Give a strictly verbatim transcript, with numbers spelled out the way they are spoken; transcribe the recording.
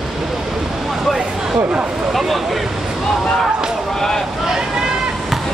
Come on, Gabe.